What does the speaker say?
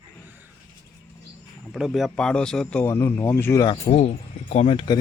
આપણે બે પાડો છે તો આનું નોમ શું રાખવું એ કોમેન્ટ કરી.